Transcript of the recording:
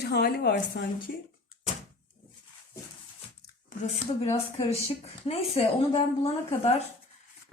Hali var sanki. Burası da biraz karışık. Neyse, onu ben bulana kadar.